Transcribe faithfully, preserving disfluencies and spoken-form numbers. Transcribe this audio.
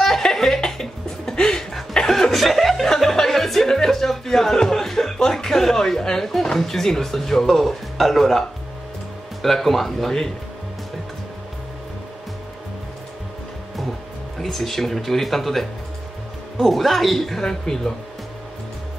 Quando fai così non riesci a piarlo. Porca troia. Eh, comunque è un chiusino sto gioco. Oh, allora, raccomando, eh. Sì. Aspetta, aspetta. Oh, ma che sei scemo, ci metti così tanto tempo? Oh, dai! Tranquillo.